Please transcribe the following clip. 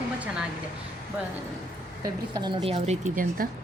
ತುಂಬ ಚೆನ್ನಾಗಿದೆ. ಫ್ಯಾಬ್ರಿಕ್ ಎಲ್ಲ ನೋಡಿ ಯಾವ ರೀತಿ ಇದೆ ಅಂತ.